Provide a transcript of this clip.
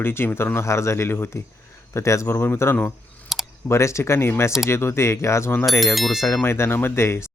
जोडीची मित्रांनो हार झालेली होती. तर त्याचबरोबर मित्रांनो, बऱ्याच ठिकाणी मेसेज येत होते की आज होणाऱ्या या गुरसाळ्या मैदानामध्ये.